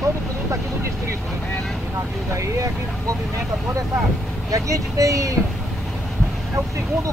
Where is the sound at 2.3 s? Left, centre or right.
Right.